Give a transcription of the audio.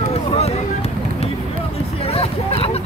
You feel this shit, right?